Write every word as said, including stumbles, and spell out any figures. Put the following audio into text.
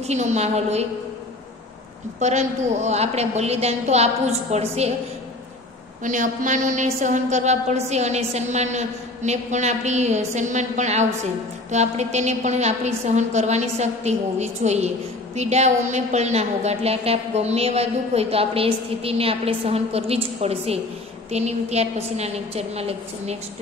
દુઃખીનો માહોલ હોય, પરંતુ આપણે બલિદાન તો આપવું જ પડશે અને અપમાનોને સહન કરવા પડશે અને સન્માનને પણ આપણી સન્માન પણ આવશે, તો આપણે તેને પણ આપણી સહન કરવાની શક્તિ હોવી જોઈએ. પીડાઓ મેં પલના હોગા, એટલે કે ગમે એવા દુઃખ હોય તો આપણે એ સ્થિતિને આપણે સહન કરવી જ પડશે. તેની ત્યાર પછીના લેક્ચરમાં લેક્ચર નેક્સ્ટ.